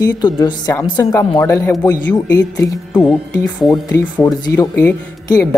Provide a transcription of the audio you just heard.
तो जो सैमसंग का मॉडल है वो UA32T4340AK।